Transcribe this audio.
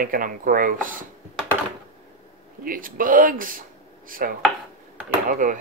Thinking I'm gross. It's bugs! So, yeah, I'll go